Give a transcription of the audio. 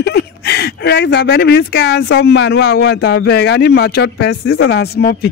Rex, abeg, this kind handsome man wey I want, abeg. I need matured person. This one na small pikin.